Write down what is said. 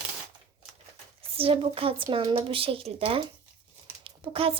Sıra bu katmanda bu şekilde. Bu katman.